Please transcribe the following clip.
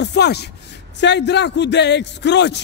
Faci? Ți-ai dracu de excroci!